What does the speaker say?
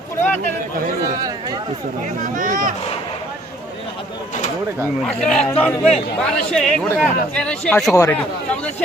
1151 रुपये, 1200, 1 रुपया, 1300. अशोक व्हरायटी. 1400.